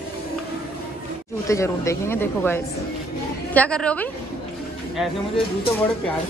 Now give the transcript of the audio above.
जूते जरूर देखेंगे। देखो गाइस क्या कर रहे हो भाई? ऐसे मुझे जूते बड़े प्यारे।